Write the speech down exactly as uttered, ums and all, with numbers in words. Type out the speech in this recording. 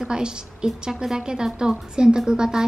がいっ着だけだと洗濯が大